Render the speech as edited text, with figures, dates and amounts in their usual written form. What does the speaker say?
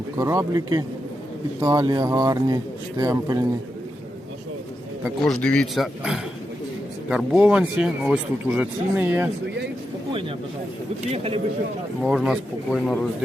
Кораблики Італія гарні, штемпельні. Також дивіться, карбованці, ось тут уже ціни є. Можна спокійно роздивитися.